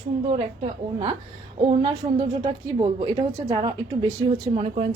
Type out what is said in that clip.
সুন্দর একটা ওড়না, ওড়নার সৌন্দর্যটা কি বলবো, এটা হচ্ছে যারা একটু বেশি হচ্ছে মনে করেন।